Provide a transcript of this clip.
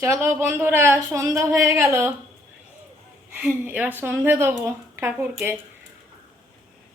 চলো বন্ধুরা, সন্ধ্যা হয়ে গেল, এবার সন্ধে দেবো ঠাকুরকে।